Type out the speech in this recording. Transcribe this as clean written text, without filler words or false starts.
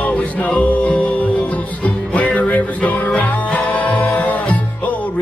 Always knows when the river's gonna rise. Old.